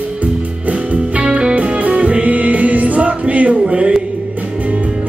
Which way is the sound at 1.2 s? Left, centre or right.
Right.